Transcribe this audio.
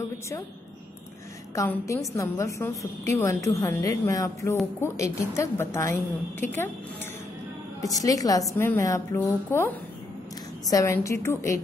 बच्चों, countings number from 51 to 100 मैं आप लोगों को 80 तक बताई हूँ, ठीक है। पिछले क्लास में मैं आप लोगों को 70 to 80।